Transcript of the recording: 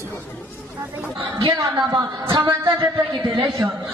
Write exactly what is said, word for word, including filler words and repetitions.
རྒན་ལགས་རྣམ་པ་ཚང་མ་རྩ་འདྲ་བཀྲ་ཤིས་བདེ་ལེགས་ཞུ།